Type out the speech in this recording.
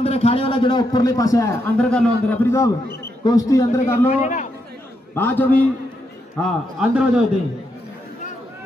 अंदर अखाड़े वाला जेह्ड़ा उप्परले पासै ऐ, अंदर कर लो, अंदर। रेफरी साहब, कुश्ती अंदर कर लो, बाद च भी, हाँ, अंदर हो जाओ इत्थै।